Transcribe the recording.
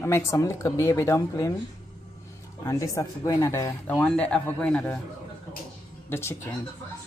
I make some little baby dumpling, and this have to go in the one that have to go in the chicken.